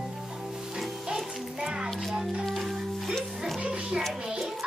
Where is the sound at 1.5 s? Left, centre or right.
Right.